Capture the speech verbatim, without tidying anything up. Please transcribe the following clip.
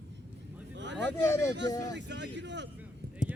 Hadi Ege. Sakin ol.